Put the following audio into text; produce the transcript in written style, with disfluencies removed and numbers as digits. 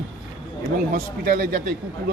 এবং হসপিটালে যাতে কুকুর।